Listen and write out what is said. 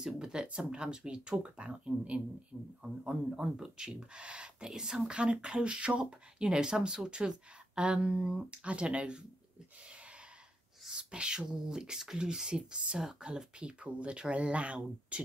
That sometimes we talk about on BookTube, there is some kind of closed shop, you know, some sort of, I don't know, special exclusive circle of people that are allowed to